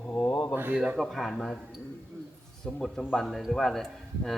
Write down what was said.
โหบางทีเราก็ผ่านมา สมบุติสมบันเลยหรือว่าอะไร